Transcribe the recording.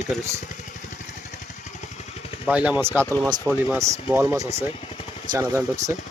করিস। বাইলা মাছ, কাতল মাছ, ফলি মাছ, বোয়াল মাছ আছে, চানা জাল ঢুকছে।